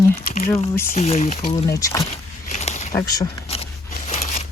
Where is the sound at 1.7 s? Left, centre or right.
Centre.